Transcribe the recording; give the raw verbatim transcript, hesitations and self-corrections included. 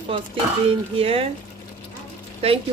For still being here. Thank you.